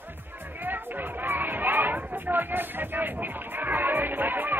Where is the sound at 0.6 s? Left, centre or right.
Right.